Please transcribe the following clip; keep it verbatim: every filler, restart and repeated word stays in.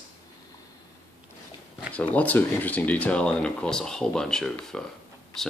So lots of interesting detail, and then of course a whole bunch of uh,